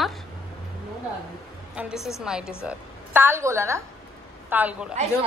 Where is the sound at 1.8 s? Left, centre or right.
Centre.